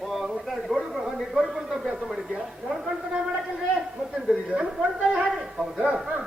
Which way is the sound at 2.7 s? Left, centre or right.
Centre.